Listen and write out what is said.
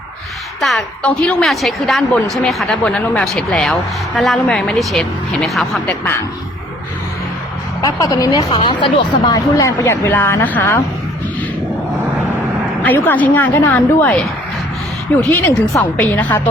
จากตรงที่ลูกแมวเช็ดคือด้านบนใช่ไหมคะด้านบนนั้นลูกแมวเช็ดแล้วด้านล่างลูกแมวยังไม่ได้เช็ดเห็นไหมคะความแตกต่าง ปลั๊กเป่าตัวนี้เนี่ยค่ะสะดวกสบายทุ่นแรงประหยัดเวลานะคะ อายุการใช้งานก็นานด้วย อยู่ที่ 1-2 ปีนะคะตัว